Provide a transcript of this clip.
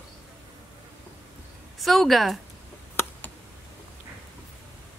Suga.